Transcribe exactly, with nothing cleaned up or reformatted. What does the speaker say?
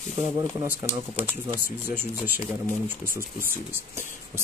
E colabore com o nosso canal, compartilhe os nossos vídeos e ajude a chegar ao maior número de pessoas possíveis.